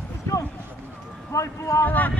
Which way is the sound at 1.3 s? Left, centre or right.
Left.